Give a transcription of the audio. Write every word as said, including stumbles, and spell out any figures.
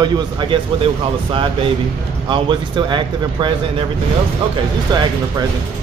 You was, I guess, what they would call a side baby. Um, was he still active and present and everything else? Okay, so he's still active and present.